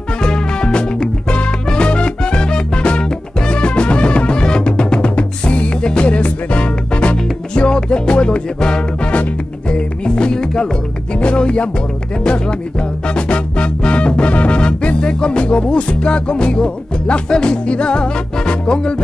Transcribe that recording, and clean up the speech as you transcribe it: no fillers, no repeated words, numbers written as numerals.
Si te quieres venir, yo te puedo llevar. De mi frío y calor, dinero y amor, tendrás la mitad. Vente conmigo, busca conmigo la felicidad. Con el